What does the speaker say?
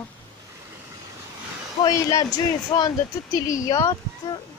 Poi laggiù in fondo tutti gli yacht.